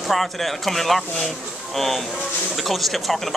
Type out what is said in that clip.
Prior to that, coming in the locker room, the coaches kept talking about.